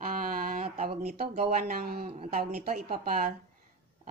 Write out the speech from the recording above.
Tawag nito, gawa ng, tawag nito, ipapa